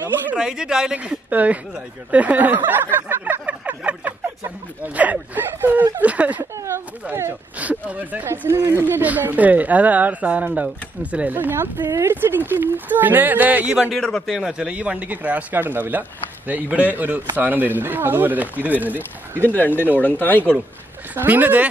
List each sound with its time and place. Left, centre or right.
0.4 s speech: centre
0.9 s speech: right
3.1 s a sound: right
4.8 s speech: right
6.5 s a sound: right
7.5 s speech: right
8.5 s speech: right
9.0 s speech: right
11.3 s speech: right
13.7 s speech: centre
13.9 s a man's voice: centre
14.3 s speech: centre; by 19.5 s right
19.5 s speech: left
21.1 s speech: right